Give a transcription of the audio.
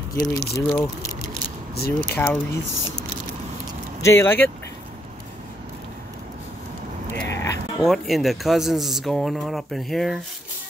Gatorade Zero, 0 calories. Jay, you like it? Yeah. What in the cousins is going on up in here?